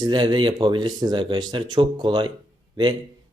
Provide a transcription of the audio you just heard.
Sizler de yapabilirsiniz arkadaşlar. Çok kolay ve